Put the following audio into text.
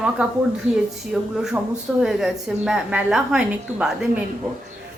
জামা কাপড় ধুয়েছি, ওগুলো সমস্ত হয়ে গেছে, মেলা হয়নি, একটু বাদে মেলবো।